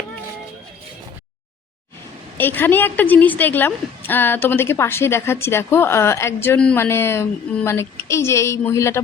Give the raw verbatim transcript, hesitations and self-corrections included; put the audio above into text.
এখানে একটা জিনিস দেখলাম, তোমাদেরকে পাশেই দেখাচ্ছি, দেখো একজন মানে মানে এই যে এই মহিলাটা।